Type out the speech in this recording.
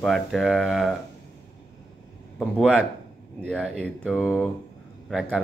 Pada pembuat, yaitu rekan.